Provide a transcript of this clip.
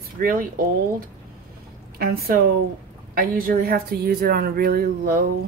It's really old, and so I usually have to use it on a really low